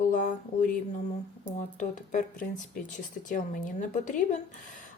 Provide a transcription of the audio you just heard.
Була у Рівному. От, то тепер, в принципі, чистотіл мені не потрібен.